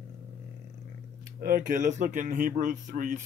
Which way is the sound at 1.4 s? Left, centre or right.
Right.